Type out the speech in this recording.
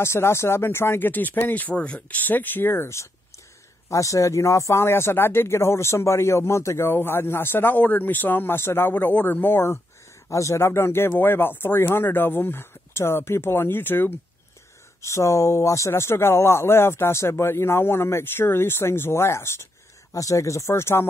I said, I've been trying to get these pennies for 6 years. I said, you know, I said, I did get a hold of somebody a month ago. I said, I ordered me some. I said, I would have ordered more. I said, I've done gave away about 300 of them to people on YouTube. So I said, I still got a lot left. I said, but, you know, I want to make sure these things last. I said, because the first time